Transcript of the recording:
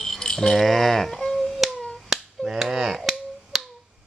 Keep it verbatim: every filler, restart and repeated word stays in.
แม่ แม่